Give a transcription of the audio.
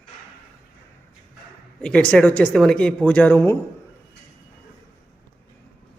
ఇక ఇటు సైడ్ వచ్చేస్తే మనకి పూజా రూము.